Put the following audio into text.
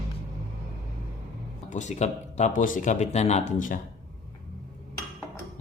Tapos ikabit na natin siya.